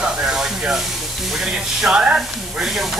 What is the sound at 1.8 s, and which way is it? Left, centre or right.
Speech, centre.